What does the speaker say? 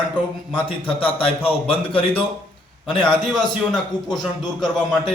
ગ્રાન્ટોમાંથી થતા તાઇફાઓ બંધ કરી દો અને આદિવાસીઓના કુપોષણ દૂર કરવા માટે.